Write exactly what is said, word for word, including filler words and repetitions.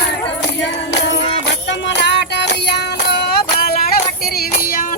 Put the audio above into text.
బతుకమ్మలాట వియ్యాలో, బాలాడ వట్టిరి వియ్యాలో.